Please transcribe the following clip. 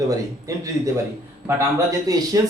পারি, এন্ট্রি দিতে পারি। বাট আমরা যেহেতু এশিয়ান।